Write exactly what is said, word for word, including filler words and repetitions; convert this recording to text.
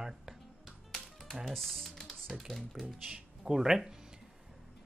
As second page. Cool, right?